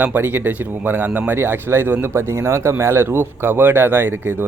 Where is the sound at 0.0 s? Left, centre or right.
Right.